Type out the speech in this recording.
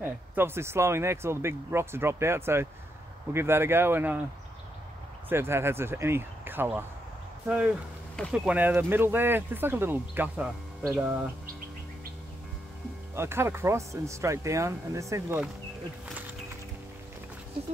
Yeah, it's obviously slowing there because all the big rocks are dropped out, so we'll give that a go and see if that has any colour. So I took one out of the middle there. There's like a little gutter that I cut across and straight down, and there seems to be like, it's just a